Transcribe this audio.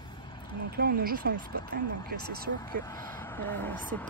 Donc là, on a juste un spot, hein, donc c'est sûr que c'est pas.